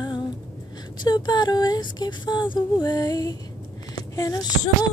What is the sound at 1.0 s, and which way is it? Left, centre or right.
Speech, left.